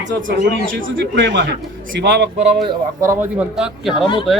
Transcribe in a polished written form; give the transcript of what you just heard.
चळवळीविषयीचं जे प्रेम आहे, सीमाब अकबराबादी म्हणतात की हरम.